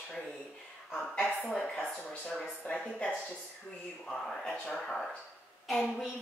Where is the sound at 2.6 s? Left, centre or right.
Left.